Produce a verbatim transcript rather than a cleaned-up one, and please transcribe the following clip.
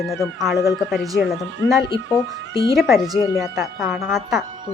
ആളുകൾക്ക് പരിചയമുള്ളതും എന്നാൽ ഇപ്പോൾ തീരെ പരിചയമില്ലാത്ത, കാണാത്ത.